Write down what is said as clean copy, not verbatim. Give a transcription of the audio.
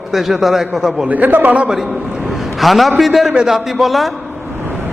এসে তারা এক কথা বলে, এটা বাড়াবাড়ি। হানাফিদের বেদাতি বলা।